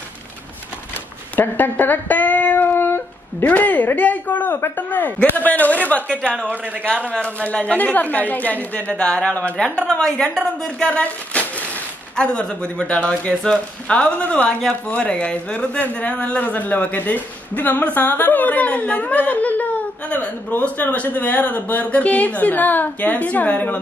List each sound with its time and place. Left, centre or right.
1.3 s speech: left
7.1 s a woman's voice: centre